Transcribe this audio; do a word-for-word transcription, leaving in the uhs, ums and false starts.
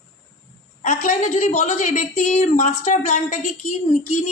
এক লাইনে যদি বলো যে এই ব্যক্তির মাস্টার প্ল্যানটা কি, কী কী।